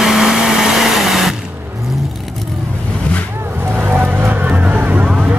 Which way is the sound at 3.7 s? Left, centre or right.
Right.